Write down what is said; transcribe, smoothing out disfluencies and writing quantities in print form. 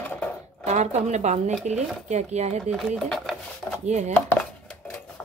तार को हमने बांधने के लिए क्या किया है देख लीजिए, ये है।